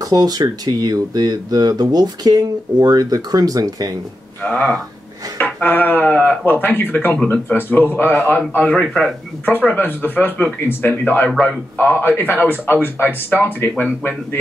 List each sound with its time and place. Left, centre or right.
0.0 s speech: right
4.4 s a man's voice: centre
8.8 s a man's voice: centre
9.8 s a man's voice: left
11.2 s a man's voice: centre
11.8 s a man's voice: left